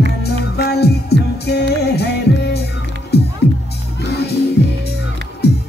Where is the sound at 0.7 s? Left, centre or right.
Left.